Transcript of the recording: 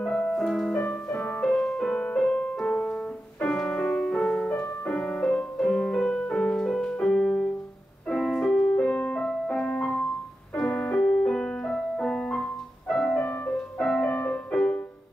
(no speech)